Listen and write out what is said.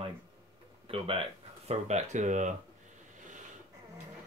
Like go back, throw back to.